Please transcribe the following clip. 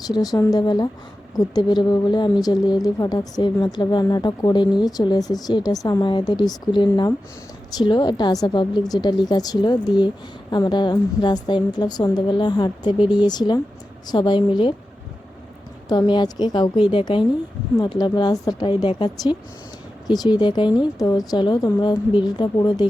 ছিল সন্ধ্যাবেলা ঘুরতে বেরোবো বলে আমি জলদি জলদি ফটাকসে মতলব রান্নাটা করে নিয়ে চলে এসেছি। এটা সামায়াদের স্কুলের নাম ছিল, এটা আশা পাবলিক যেটা লেখা ছিল। দিয়ে আমরা রাস্তায় মতলব সন্ধ্যাবেলা হাঁটতে বেরিয়েছিলাম সবাই মিলে। তো আমি আজকে কাউকেই দেখাইনি, মতলব রাস্তাটাই দেখাচ্ছি, কিছুই দেখাইনি। তো চলো তোমরা ভিডিওটা পুরো।